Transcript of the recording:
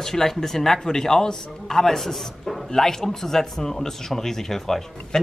Vielleicht ein bisschen merkwürdig aus, aber es ist leicht umzusetzen und es ist schon riesig hilfreich. Wenn